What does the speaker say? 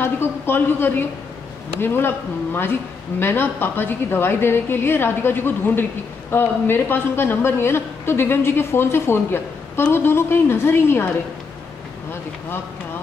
राधिका को कॉल क्यों कर रही हो? मुनियन बोला, माँ जी मैं ना पापा जी की दवाई देने के लिए राधिका जी को ढूंढ रही थी, मेरे पास उनका नंबर नहीं है ना, तो दिव्यम जी के फ़ोन से फ़ोन किया, पर वो दोनों कहीं नज़र ही नहीं आ रहे। दिखा क्या।